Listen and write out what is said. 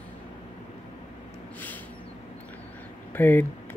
Paid.